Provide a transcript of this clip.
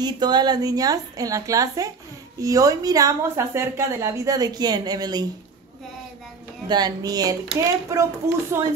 Y todas las niñas en la clase. Y hoy miramos acerca de la vida de quién, Emily. De Daniel. Daniel. ¿Qué propuso en